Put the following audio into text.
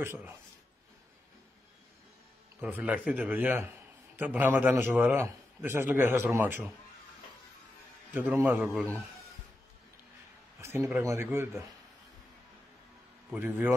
Τώρα. Προφυλαχτείτε, παιδιά. Τα πράγματα είναι σοβαρά. Δεν σας λέω για να σας τρομάξω. Δεν τρομάζω κόσμο. Αυτή είναι η πραγματικότητα που τη βιώνω.